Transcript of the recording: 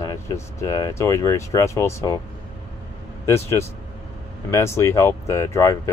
And it's just it's always very stressful. So this just immensely helped the drivability.